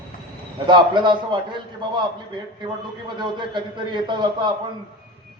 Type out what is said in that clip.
आता आपल्याला असं वाटेल की बाबा, आपली भेट निवडणुकीमध्ये होते, कधीतरी येता जाता आपण.